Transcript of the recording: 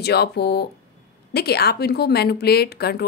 Job हो, देखिए आप इनको मैनिपुलेट, कंट्रोल।